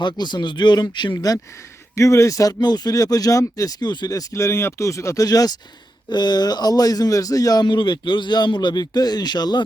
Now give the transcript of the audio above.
Haklısınız diyorum şimdiden. Gübreyi serpme usulü yapacağım. Eski usul, eskilerin yaptığı usul atacağız. Allah izin verirse yağmuru bekliyoruz. Yağmurla birlikte inşallah.